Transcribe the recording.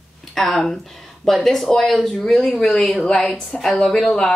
But this oil is really, really light. I love it a lot.